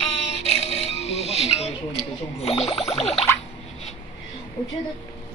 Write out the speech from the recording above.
不如换你说一说你对综合娱乐的看法。我觉得。